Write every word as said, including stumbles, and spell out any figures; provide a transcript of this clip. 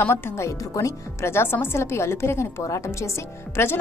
సమర్థంగా ఎదుర్కొని ప్రజా సమస్యలపై అలుపెరగని పోరాటం చేసి ప్రజల.